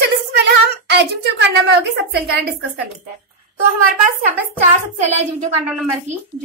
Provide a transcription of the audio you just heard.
चलिए सबसे पहले हम azimuthal quantum number के सबसेल के बारे में डिस्कस कर लेते हैं। तो हमारे पास यहाँ पर चार सबसेल है azimuthal quantum number की।